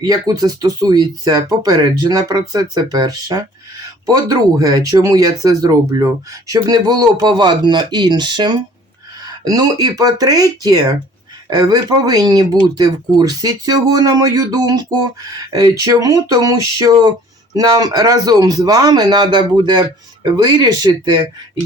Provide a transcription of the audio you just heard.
Яку це стосується, попереджена про це, це перше. По-друге, чому я це зроблю? Щоб не було повадно іншим. Ну і по-третє, ви повинні бути в курсі цього, на мою думку. Чому? Тому що нам разом з вами треба буде вирішити,